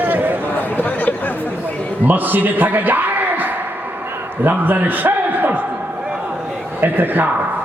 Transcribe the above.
মসজিদে থাকা যায় রমজানের শেষ 10 দিন এতেকাফ।